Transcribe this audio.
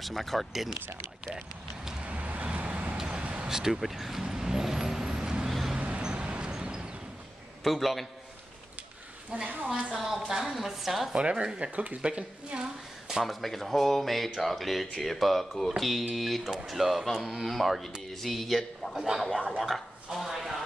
So my car didn't sound like that. Stupid. Food vlogging. Well, now I'm all done with stuff. Whatever, you got cookies baking. Yeah. Mama's making some homemade chocolate chip cookie. Don't you love them? Are you dizzy yet? Waka waka waka waka. Oh my god.